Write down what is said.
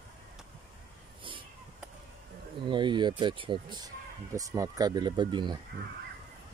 Ну и опять вот досмат кабеля бобины.